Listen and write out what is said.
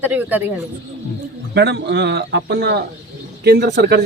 तरी विकत घ्यावे. मॅडम, आपण केंद्र सरकार.